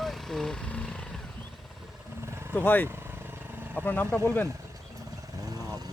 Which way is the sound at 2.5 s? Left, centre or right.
Left.